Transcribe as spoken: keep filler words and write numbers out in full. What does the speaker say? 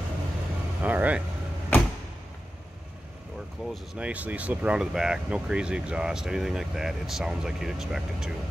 All right. Door closes nicely, slip around to the back, no crazy exhaust, anything like that. It sounds like you'd expect it to.